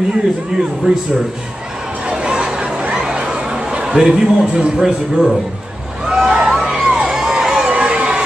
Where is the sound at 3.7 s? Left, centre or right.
Centre.